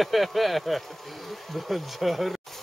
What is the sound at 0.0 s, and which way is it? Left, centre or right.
Speech, centre.